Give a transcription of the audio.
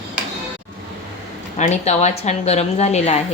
आणि तवा छान गरम झालेला आहे.